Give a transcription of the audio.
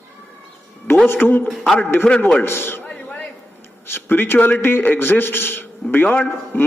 Those two are different worlds. Spirituality exists beyond.